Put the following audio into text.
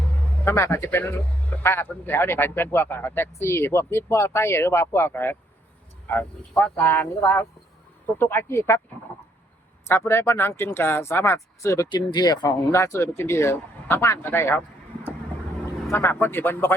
ส่วนมากอาจจะเป็นลูกค้าเพิ่นแถวนี่ก็จะเป็นพวกแท็กซี่ พวกวินมอไซค์หรือว่าพวก ก่อสร้างหรือว่า ทุกๆอาชีพครับ ถ้าผู้ใดบ่หนังกินก็สามารถซื้อไปกินที่ของได้ซื้อไปกินที่ทำงานก็ได้ครับ สำหรับคนที่เพิ่นบ่ค่อย